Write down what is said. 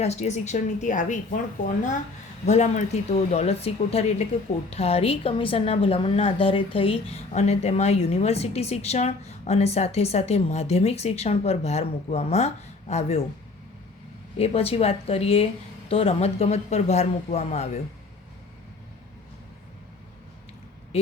રાષ્ટ્રીય શિક્ષણ નીતિ આવી, પણ કોના ભલામણથી? તો દૌલતસિંહ કોઠારી એટલે કે કોઠારી કમિશનના ભલામણના આધારે થઈ અને તેમાં યુનિવર્સિટી શિક્ષણ અને સાથે સાથે માધ્યમિક શિક્ષણ પર ભાર મૂકવામાં આવ્યો. એ પછી વાત કરીએ તો રમતગમત પર ભાર મૂકવામાં આવ્યો.